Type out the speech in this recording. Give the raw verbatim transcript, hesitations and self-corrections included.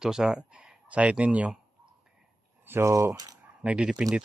Sa site ninyo. So nagdidepende.